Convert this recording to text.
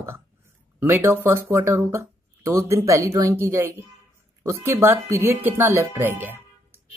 Mid of first quarter होगा, तो उस दिन पहली ड्राइंग की जाएगी। उसके बाद पीरियड कितना लेफ्ट रह गया।